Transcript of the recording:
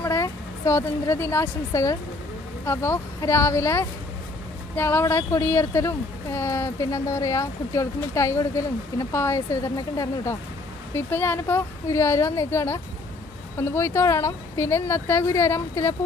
നമ്മുടെ സ്വാതന്ത്ര്യ ദിനാശംസകൾ. അപ്പോൾ രാവിലെ ഞങ്ങളവിടെ കൊടിയുയർത്തലും പിന്നെന്താ പറയുക, കുട്ടികൾക്ക് മിഠായി കൊടുക്കലും പിന്നെ പായസ വിതരണമൊക്കെ ഉണ്ടായിരുന്നു കേട്ടോ. അപ്പോൾ ഇപ്പം ഞാനിപ്പോൾ ഗുരുവായൂർ വന്നേക്കാണ്, ഒന്ന് പോയി തൊഴണം. പിന്നെ ഇന്നത്തെ ഗുരുവായൂർ അമ്പലത്തിലെ.